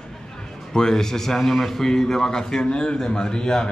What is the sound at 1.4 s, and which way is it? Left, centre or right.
A man's voice, centre.